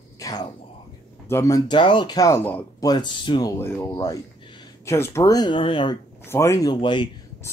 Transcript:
Catalog. The Mandela Catalogue, but it's sooner or later, right? Because Bert and Ernie are finding a way.